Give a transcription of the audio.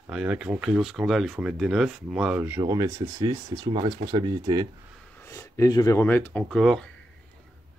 Il y en a qui vont crier au scandale, il faut mettre des neufs. Moi, je remets celle-ci, c'est sous ma responsabilité. Et je vais remettre encore.